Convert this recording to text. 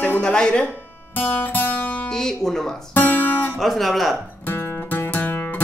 Segunda al aire. Y uno más. Ahora sin hablar.